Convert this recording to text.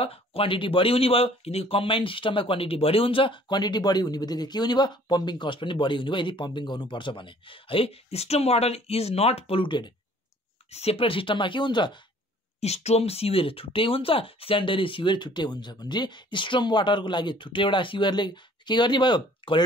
Quantity बढी हुने भयो, किनकि कम्बाइन्ड सिस्टममा क्वान्टिटी बढी हुन्छ। क्वान्टिटी बढी हुने बित्तिकै के हुने भयो? पम्पिङ कस्ट पनि बढी हुने भयो यदि पम्पिङ गर्नुपर्छ भने है। Storm water is not polluted. Separate सिस्टममा के हुन्छ? स्टोम सिवेर छुट्टै हुन्छ, सेनिटरी सिवेर छुट्टै हुन्छ। भनेपछि स्टोम वाटरको लागि छुट्टै एउटा सिवेरले के गर्ने भयो? कलेक्ट।